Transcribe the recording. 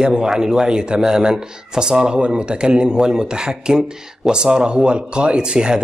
عن الوعي تماما، فصار هو المتكلم، هو المتحكم، وصار هو القائد في هذا.